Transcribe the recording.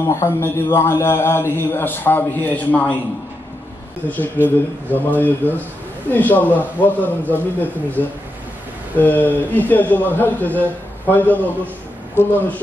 Muhammed ve ala alihi ve ashabihi ecmaîn. Teşekkür ederim zaman ayırdınız. İnşallah vatanımıza, milletimize, ihtiyacı olan herkese faydalı olur, kullanışlı.